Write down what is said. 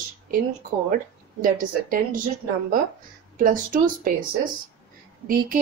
In code, that is a 10-digit number plus 2 spaces, DK.